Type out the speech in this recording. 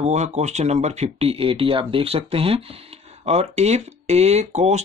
वो है question number 58, ये आप देख सकते हैं। और if a cos